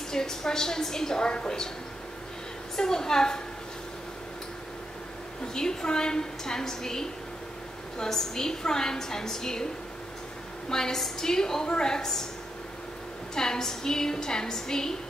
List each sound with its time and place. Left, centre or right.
0.1 s a woman's voice: centre
2.7 s a woman's voice: centre
5.5 s a woman's voice: centre
10.7 s a woman's voice: centre
13.3 s a woman's voice: centre